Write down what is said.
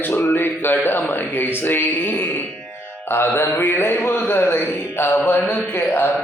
சொல்லி கடமையை செய், அதன் விளைவுகளை அவனுக்கு.